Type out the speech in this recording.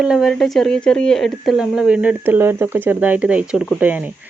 ഉള്ളവരുടെ ചെറിയ ചെറിയ അടുത്തുള്ള നമ്മളെ വീടിന്റെ അടുത്തുള്ളവർക്കൊക്കെ ചെറുതായിട്ട് തയ്ച്ചു കൊടുക്കും കേട്ടോ ഞാൻ.